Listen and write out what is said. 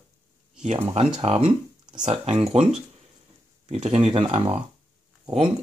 hier am Rand haben. Das hat einen Grund. Wir drehen die dann einmal rum.